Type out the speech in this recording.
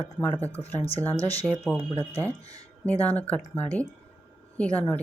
ಮಾಡಬೇಕು ಫ್ರೆಂಡ್ಸ್, ಇಲ್ಲಾಂದರೆ ಶೇಪ್ ಹೋಗ್ಬಿಡುತ್ತೆ. ನಿಧಾನಕ್ಕೆ ಕಟ್ ಮಾಡಿ. ಈಗ ನೋಡಿ.